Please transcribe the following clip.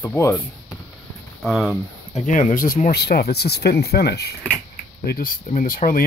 The wood. Again, there's just more stuff. It's just fit and finish. They just, I mean, there's hardly